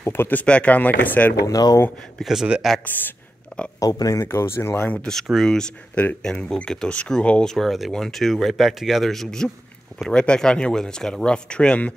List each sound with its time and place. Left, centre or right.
0.0 s speech: left
1.4 s speech: left
2.2 s speech: centre
3.5 s a sound: centre
3.8 s speech: left
4.2 s speech: left
4.9 s speech: centre
7.5 s speech: centre